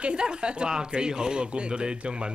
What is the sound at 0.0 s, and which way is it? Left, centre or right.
Speech, right.